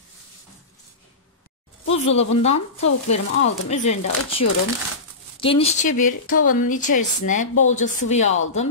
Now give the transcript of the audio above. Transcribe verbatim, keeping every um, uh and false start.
Buzdolabından tavuklarımı aldım. Üzerinde açıyorum. Genişçe bir tavanın içerisine bolca sıvı yağ aldım.